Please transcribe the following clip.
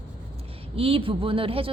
이 부분을 해줘.